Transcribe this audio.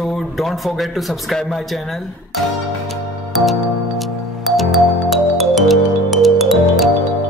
So don't forget to subscribe my channel.